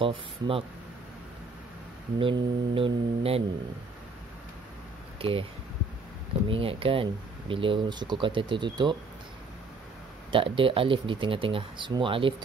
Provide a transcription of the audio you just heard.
Qaf maq, nun nun nan. Okey. Kamu ingatkan bila suku kata tertutup tak ada alif di tengah-tengah. Semua alif.